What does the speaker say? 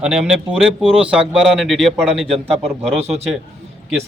અને અમને પૂરેપૂરો સાગબારા અને ડેડિયાપાડાની જનતા પર ભરોસો છે કે.